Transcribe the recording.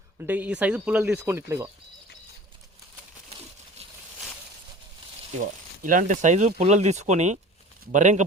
అంటే ఈ సైజు పుల్లలు తీసుకోండి ఇట్లా. ఇగో ఇలాంటి సైజు పుల్లలు తీసుకొని బర్రెంక.